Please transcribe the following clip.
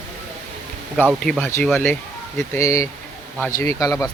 गावठी भाजीवाले जिथे भाजी विकायला.